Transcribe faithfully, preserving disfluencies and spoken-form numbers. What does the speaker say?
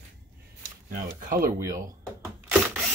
Now the color wheel.